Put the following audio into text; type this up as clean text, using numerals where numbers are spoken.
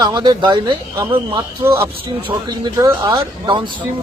আমাদের দায় নেই, আমরা মাত্র আপস্ট্রিম 6 কিলোমিটার আর ডাউনস্ট্রিম।